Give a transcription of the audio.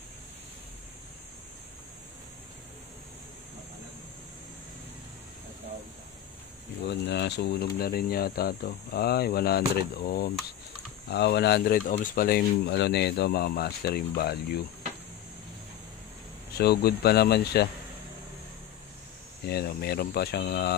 Yun, nasunog na rin yata to. Ay, 100 ohms. Ah, 100 ohms pala yung ano nito mga master, yung value. So good pa naman siya. Ayan, oh, meron pa siyang